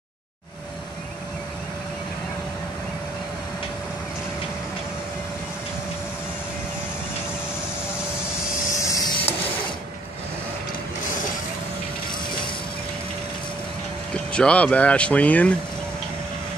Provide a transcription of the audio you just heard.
Good job, Ashlyn.